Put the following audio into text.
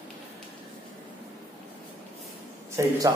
Sei chak.